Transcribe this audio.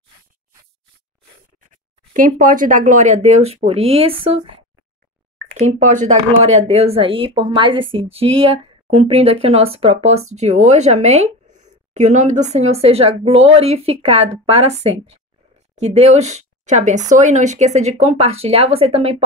Quem pode dar glória a Deus por isso? Quem pode dar glória a Deus aí por mais esse dia, cumprindo aqui o nosso propósito de hoje, amém? Que o nome do Senhor seja glorificado para sempre. Que Deus te abençoe, não esqueça de compartilhar. Você também pode